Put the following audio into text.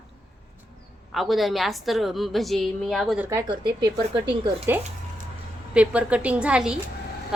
अगोदर मी अस्तर म्हणजे मी अगोदर काय करते, पेपर कटिंग करते. पेपर कटिंग झाली.